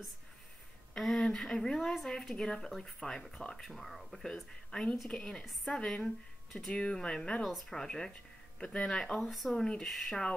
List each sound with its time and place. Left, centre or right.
0.9 s a woman's voice: centre
3.7 s speech: centre
4.3 s a woman's voice: centre
6.7 s a woman's voice: centre